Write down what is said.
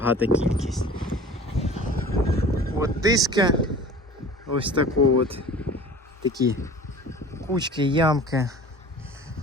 Багата кількість. От диски. Ось таку от такі кучки, ямки.